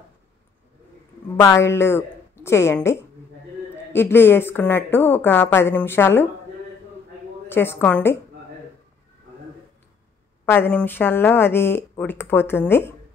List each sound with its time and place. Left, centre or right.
1.3 s a woman's voice: centre
7.4 s speech: centre
10.4 s speech: centre